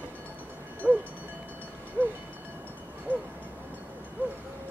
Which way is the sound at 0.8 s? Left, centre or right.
Right.